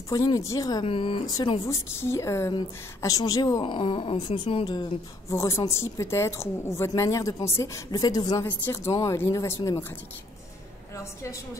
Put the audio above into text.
Pourriez nous dire, selon vous, ce qui a changé en fonction de vos ressentis peut-être ou votre manière de penser, le fait de vous investir dans l'innovation démocratique? Alors, ce qui a changé,